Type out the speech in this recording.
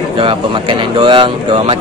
Diorang apa makanan diorang, diorang makan.